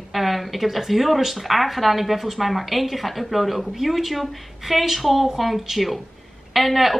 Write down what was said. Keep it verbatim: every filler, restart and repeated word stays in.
Um, ik heb het echt heel rustig aangedaan. Ik ben volgens mij maar één keer gaan uploaden, ook op YouTube. Geen school, gewoon chill. En uh, op